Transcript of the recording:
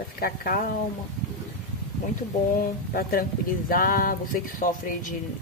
Ficar calma. Muito bom para tranquilizar. Você que sofre de